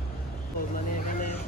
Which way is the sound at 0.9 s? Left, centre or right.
Left.